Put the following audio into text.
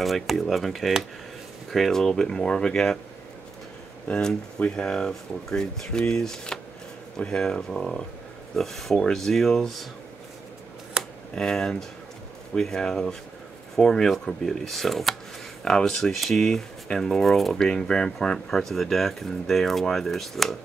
I like the 11k to create a little bit more of a gap. Then we have for grade 3s, we have the 4 Zeals, and we have 4 Miracle Beauty. So obviously she and Laurel are being very important parts of the deck, and they are why there's the